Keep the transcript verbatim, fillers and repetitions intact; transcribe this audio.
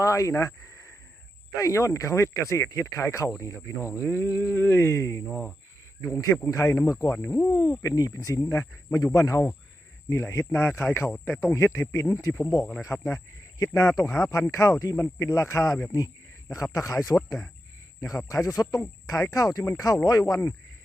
ายนะ ได้ย้อนเขาเฮ็ดเกษตรเฮ็ดขายข้าวนี่แหละพี่น้องเอ้ยเนาะอยู่กรุงเทพกรุงไทยนะเมื่อก่อนนี่อู้เป็นหนี้เป็นสินนะมาอยู่บ้านเฮา นี่แหละเฮ็ดนาขายข้าวแต่ต้องเฮ็ดให้เป็นที่ผมบอกนะครับนะเฮ็ดนาต้องหาพันธุ์ข้าวที่มันเป็นราคาแบบนี้นะครับ ถ้าขายสดนะ นะครับขายสดๆต้องขายข้าวที่มันข้าวร้อยวัน